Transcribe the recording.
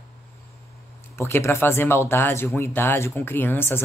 Porque para fazer maldade, ruindade com crianças,